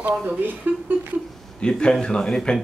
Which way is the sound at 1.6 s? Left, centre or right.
Centre.